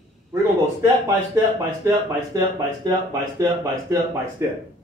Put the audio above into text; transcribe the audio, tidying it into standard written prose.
We're going to go step by step by step by step by step by step by step by step.